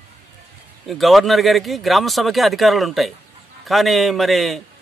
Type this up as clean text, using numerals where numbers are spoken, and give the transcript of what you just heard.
Governor గారికి గ్రామ సభకి అధికారాలు ఉంటాయి. కానీ మరి